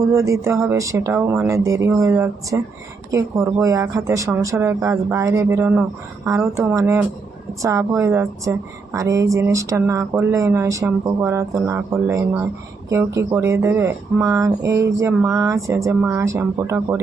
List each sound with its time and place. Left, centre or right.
0.1 s a woman's voice: centre